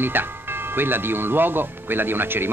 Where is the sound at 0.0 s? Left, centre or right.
Right.